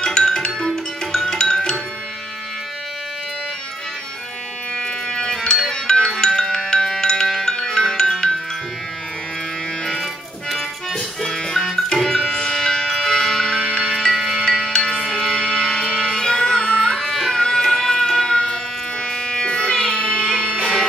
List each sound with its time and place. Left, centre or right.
0.0 s tabla: centre
1.1 s music: centre
4.7 s music: centre
10.5 s music: centre